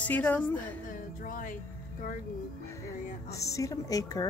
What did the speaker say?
Sedum, the dry garden area. Sedum acre.